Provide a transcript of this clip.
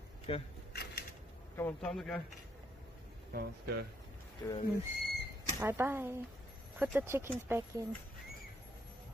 Go. Come on, time to go. Come on, let's go. Get out of here. Bye bye. Put the chickens back in.